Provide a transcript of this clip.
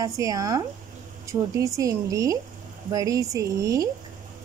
से आम, छोटी सी इमली, बड़ी सी ईख।